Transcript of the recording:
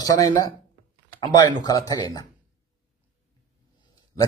Qabsanaynaa amba aynu kala tagaynaa.